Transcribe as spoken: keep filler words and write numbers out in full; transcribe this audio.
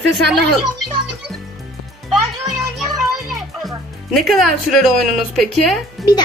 Efe sen de Bence oyun oynayalım. Bence oyun oynayalım, öyle yapalım. Ne kadar sürer oyununuz peki? Bir